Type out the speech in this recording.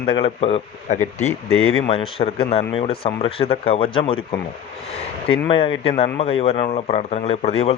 അകറ്റി ദേവി മനുഷ്യർക്ക് നന്മയുടെ സംരക്ഷിത കവചമൊരുക്കുന്നു. തിന്മയകറ്റി നന്മ കൈവരാനുള്ള പ്രാർത്ഥനകളെ പ്രതിഫൽ.